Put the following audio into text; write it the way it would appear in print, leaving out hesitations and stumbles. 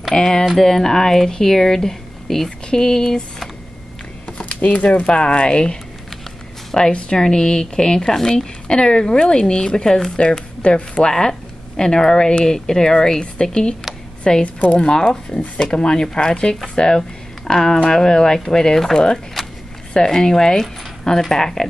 And then I adhered these keys. These are by Life's Journey K and Company, and they're really neat because they're flat and they're already sticky. So you just pull them off and stick them on your project. So I really like the way those look. So anyway, on the back I